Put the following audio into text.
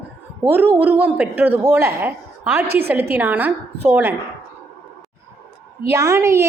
ஒரு உருவம் பெற்றது போல ஆட்சி செலுத்தினானாம் சோழன். யானையை.